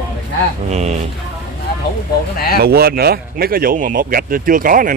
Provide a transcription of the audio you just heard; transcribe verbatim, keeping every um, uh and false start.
Ừ. Anh hủ buồn nữa nè. Mà quên nữa, mấy cái vụ mà một gạch chưa có nè.